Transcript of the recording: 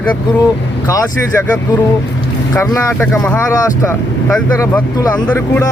జగద్గురు, కాశీ జగద్గురు, కర్ణాటక, మహారాష్ట్ర తదితర భక్తులు అందరూ కూడా.